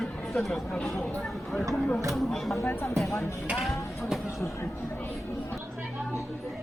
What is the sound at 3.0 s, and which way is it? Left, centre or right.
Music, left.